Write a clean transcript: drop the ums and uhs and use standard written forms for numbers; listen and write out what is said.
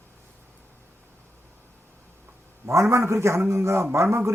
말만 그렇게 하는 건가? 말만.